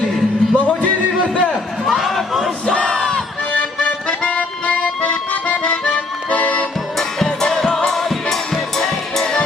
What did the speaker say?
Благодійний вертеп!